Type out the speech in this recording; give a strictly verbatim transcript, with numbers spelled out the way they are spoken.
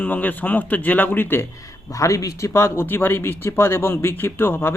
পশ্চিমবঙ্গের সমস্ত জেলাগুলিতে ভারী বৃষ্টিপাত, অতি ভারী বৃষ্টিপাত এবং বিক্ষিপ্তভাবে।